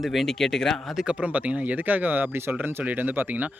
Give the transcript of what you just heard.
வேண்டி கேட்டுக்கிறேன். அதுக்கப்புறம் பார்த்தீங்கன்னா எதுக்காக அப்படி சொல்கிறேன்னு சொல்லிட்டு வந்து பார்த்தீங்கன்னா,